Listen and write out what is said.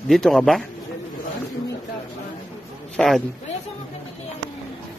Dito ka ba? Saan?